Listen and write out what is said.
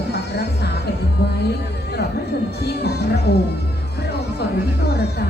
ปักรักษาแผ่นดินไว้ตลอดพระชนชีพของพระองค์ พระองค์ทรงอุทิศวรกา